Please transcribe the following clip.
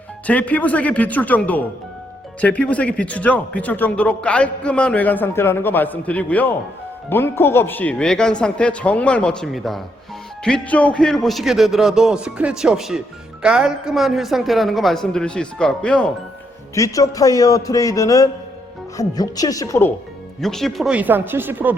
제 피부색이 비출 정도, 제 피부색이 비추죠? 비출 정도로 깔끔한 외관 상태라는 거 말씀드리고요. 문콕 없이 외관 상태 정말 멋집니다. 뒤쪽 휠 보시게 되더라도 스크래치 없이 깔끔한 휠 상태라는 거 말씀드릴 수 있을 것 같고요. 뒤쪽 타이어 tread는 한 60, 70%, 60% 이상, 70%